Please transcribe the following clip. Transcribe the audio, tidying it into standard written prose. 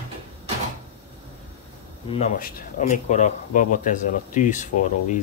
Na most, amikor a babot ezzel a tűzforró vízzel